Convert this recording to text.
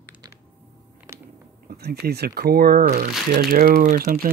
I think these are Core or G.I. Joe or something.